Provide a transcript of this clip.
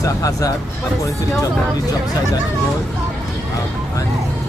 A hazard according to the job site that you want, and.